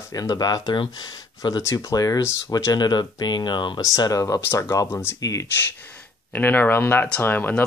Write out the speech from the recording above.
In the bathroom for the two players, which ended up being a set of Upstart Goblins each. And then around that time, another